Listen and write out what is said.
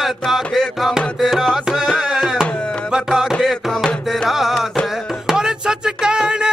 बता के काम तेरा से, बता के काम तेरा से। और सच कहने।